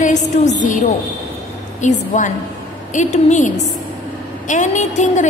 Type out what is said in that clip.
Raised to 0 is 1. It means anything.